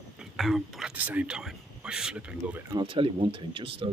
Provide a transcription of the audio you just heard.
But at the same time, I flipping love it. And I'll tell you one thing, just